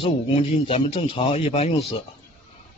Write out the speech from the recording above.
15公斤，咱们正常一般用是。